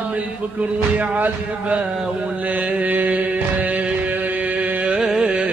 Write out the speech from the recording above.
الفكر ويعذبه وليه.